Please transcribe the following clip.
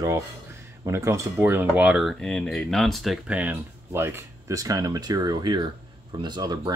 Off. When it comes to boiling water in a non-stick pan like this kind of material here from this other brand.